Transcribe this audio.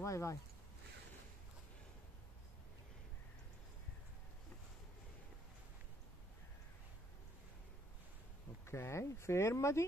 Vai, vai. Ok, fermati.